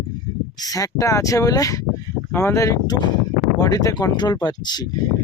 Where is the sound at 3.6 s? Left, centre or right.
Left.